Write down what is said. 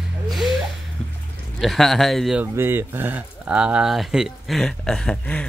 Ay, Dios mío. Ay.